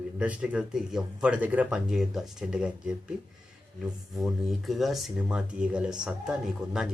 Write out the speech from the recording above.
ఇండస్ట్రీకి వెళ్తే ఎవరి దగ్గర పని చేయొద్దు అసిస్టెంట్గా అని చెప్పి, నువ్వు నీకుగా సినిమా తీయగల సత్తా నీకుందని.